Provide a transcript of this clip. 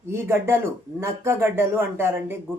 ఈ గడ్డలు నక్క గడ్డలు అంటారండి.